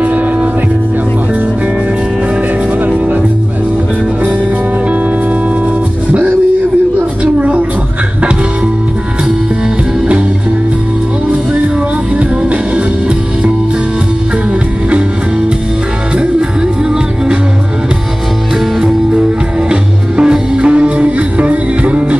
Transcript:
Baby, if you got to rock, wanna be rock and roll. Baby, take you like a roll. Baby, take it.